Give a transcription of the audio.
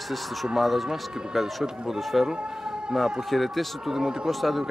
Της ομάδας μας και του καρυτσιώτικου ποδοσφαίρου να αποχαιρετήσει το Δημοτικό Στάδιο.